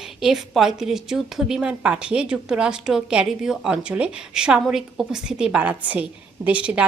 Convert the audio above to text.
F-35 যুদ্ধ বিমান পাঠিয়ে যুক্তরাষ্ট্র ক্যারিবীয় অঞ্চলে সামরিক উপস্থিতি বাড়াচ্ছে। দেশটি।